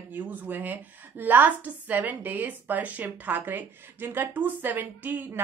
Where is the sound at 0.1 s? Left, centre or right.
Right.